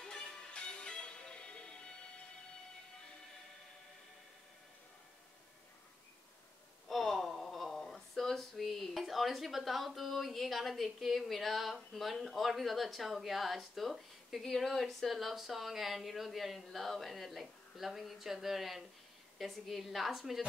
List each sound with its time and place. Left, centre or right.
0.0 s music: centre
6.9 s speech: centre